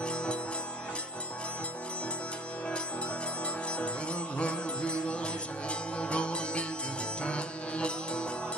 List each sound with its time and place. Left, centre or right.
0.0 s music: left
3.7 s music: left